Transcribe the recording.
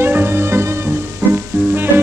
(no speech)